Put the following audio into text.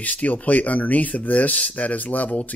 Steel plate underneath of this that is level to